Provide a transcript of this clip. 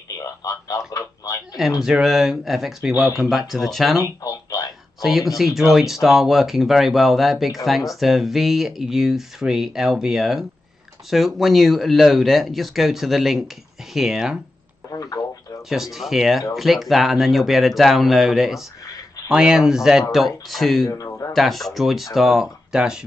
M0FXB, welcome back to the channel. So you can see DroidStar working very well there. Big thanks to VU3LVO. So when you load it, just go to the link here, just here, click that, and then you'll be able to download it. It's inz.2-droidstar-